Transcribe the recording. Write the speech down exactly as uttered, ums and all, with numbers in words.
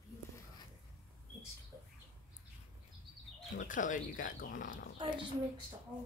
Beautiful color mixed with. What color you got going on over there? I just mixed all.